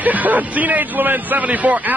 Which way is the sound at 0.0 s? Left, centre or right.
Right.